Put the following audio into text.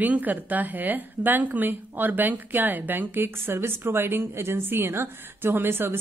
करता है बैंक में। और बैंक क्या है? बैंक एक service providing agency है ना, जो हमें सर्विस।